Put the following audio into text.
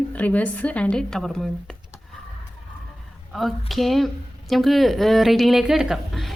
Reverse and tower movement. Okay, നമുക്ക് റീഡിങ്ങിലേക്ക് എടുക്കാം.